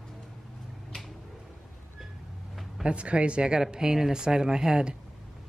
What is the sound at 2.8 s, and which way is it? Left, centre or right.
A woman's voice, right.